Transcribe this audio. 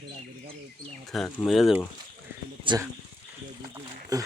থাক, মরে যাবো। যা।